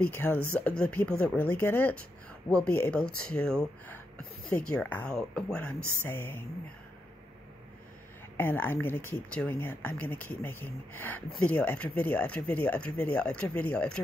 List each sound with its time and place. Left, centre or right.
0.1 s a woman's voice: centre
8.4 s speech: centre